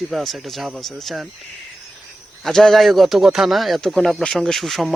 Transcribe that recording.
চিপা আছে, একটা ঝাপ আছে, বুঝছেন? আচ্ছা যাই হোক, অত কথা না, এতক্ষণ আপনার সঙ্গে সুসম্মান।